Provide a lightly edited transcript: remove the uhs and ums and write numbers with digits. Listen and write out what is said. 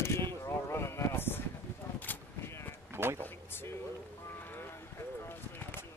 They're all running now. Boydle. 2 on Causeway and 2.